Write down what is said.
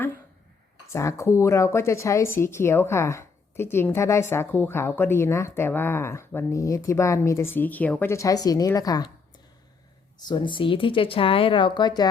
สาคูเราก็จะใช้สีเขียวค่ะ ที่จริงถ้าได้สาคูขาวก็ดีนะ แต่ว่าวันนี้ที่บ้านมีแต่สีเขียวก็จะใช้สีนี้แหละค่ะ ส่วนสีที่จะใช้เราก็จะ